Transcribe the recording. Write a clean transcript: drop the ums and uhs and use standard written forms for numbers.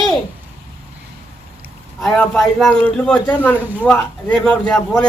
5 మాకు రొడ్లు పోతే మనకి బువ్వ రేపు బోలే.